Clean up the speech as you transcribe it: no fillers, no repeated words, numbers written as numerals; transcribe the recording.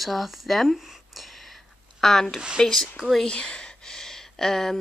Are them, and basically.